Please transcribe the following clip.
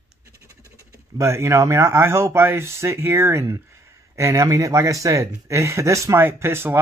But, you know, I mean, I hope I sit here and I mean, like I said, this might piss a lot.